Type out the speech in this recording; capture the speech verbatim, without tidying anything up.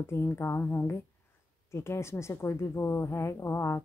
तीन काम होंगे, ठीक है। इसमें से कोई भी वो है और आप।